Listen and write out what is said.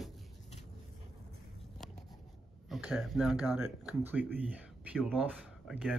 Okay, I've now got it completely peeled off. Again,